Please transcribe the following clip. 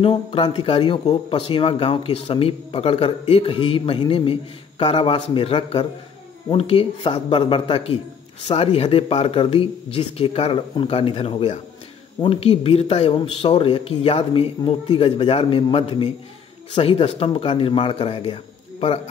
तीनों क्रांतिकारियों को पसेवा गांव के समीप पकड़कर एक ही महीने में कारावास में रखकर उनके साथ बर्बरता की, सारी हदें पार कर दी, जिसके कारण उनका निधन हो गया। उनकी वीरता एवं शौर्य की याद में मुफ्तीगंज बाजार में मध्य में शहीद स्तंभ का निर्माण कराया गया। पर।